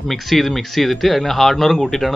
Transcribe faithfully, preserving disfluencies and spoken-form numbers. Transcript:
Mix ചെയ്ത് mix ചെയ്തിട്ട് അതിന് ഹാർഡ്നറും കൂട്ടിയിട്ടാണ്.